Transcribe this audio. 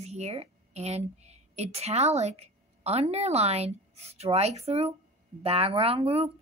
Here and italic, underline, strikethrough, background group.